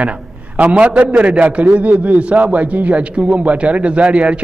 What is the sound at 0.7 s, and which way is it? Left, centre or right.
A man's voice, right.